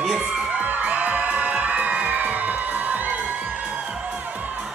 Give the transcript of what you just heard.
Донецк.